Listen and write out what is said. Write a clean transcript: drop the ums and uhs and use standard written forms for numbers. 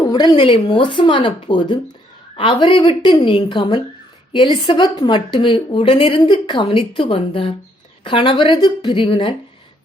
உடல்நிலை மோசமான போது அவரை விட்டு நீங்காமல் எலிசபெத் மட்டுமே உடனிருந்து கவனித்து வந்தார். கணவரது பிரிவினால்.